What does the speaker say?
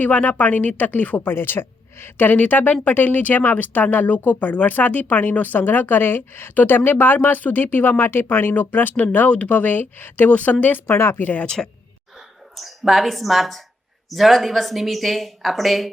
પીવાના પાણીની તકલીફો પડે છે, ત્યારે નીતાબેન પટેલની જેમ આ વિસ્તારના લોકો પણ વરસાદી પાણીનો સંગ્રહ કરે તો તેમને 12 માસ સુધી પીવા માટે પાણીનો પ્રશ્ન ન ઉદ્ભવે તેવો સંદેશ પણ આપી રહ્યા છે. 22 માર્ચ જળ દિવસ નિમિત્તે આપણે.